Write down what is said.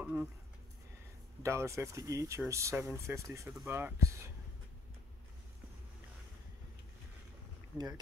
$1.50 each, or $7.50 for the box. You got